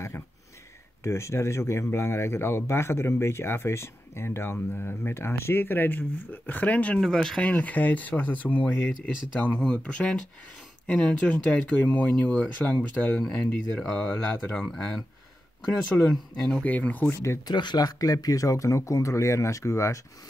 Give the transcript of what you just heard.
Dus dat is ook even belangrijk dat alle bagger er een beetje af is. En dan met aan zekerheid grenzende waarschijnlijkheid, zoals dat zo mooi heet, is het dan 100%. En in de tussentijd kun je een mooie nieuwe slang bestellen en die er later dan aan knutselen. En ook even goed dit terugslagklepje zou ik dan ook controleren als ik u was.